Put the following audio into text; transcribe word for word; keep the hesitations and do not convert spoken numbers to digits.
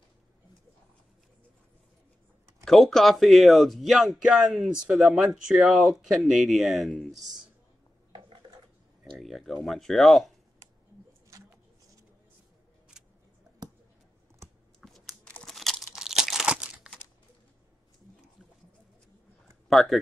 Cole Caufield, Young Guns for the Montreal Canadiens. There you go, Montreal. Parker